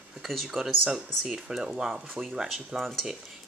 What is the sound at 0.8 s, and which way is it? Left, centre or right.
Speech, centre.